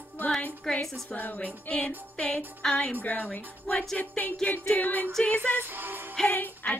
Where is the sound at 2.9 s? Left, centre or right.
Left.